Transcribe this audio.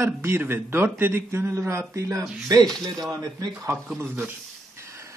1 ve 4 dedik gönül rahatlığıyla, 5 ile devam etmek hakkımızdır.